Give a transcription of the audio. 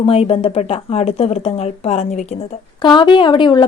ബന്ധപ്പെട്ട അടുത്ത വൃത്തങ്ങൾ പറഞ്ഞു വെക്കുന്നത്. കാവ്യ അവിടെയുള്ള.